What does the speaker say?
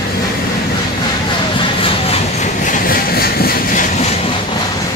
(no speech)